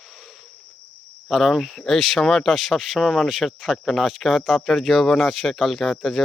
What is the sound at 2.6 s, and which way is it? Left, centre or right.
Speech, centre.